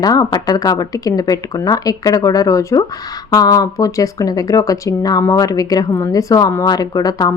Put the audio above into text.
పట్టదు కాబట్టి కింద పెట్టుకున్నా. ఇక్కడ కూడా రోజు పూజ చేసుకునే దగ్గర ఒక చిన్న అమ్మవారి విగ్రహం ఉంది. సో అమ్మవారికి కూడా.